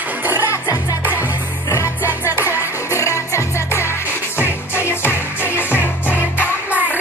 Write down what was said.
Ra-ta-ta-ta, ra-ta-ta-ta, ra-ta-ta-ta. Straight to your, straight to your, straight to your.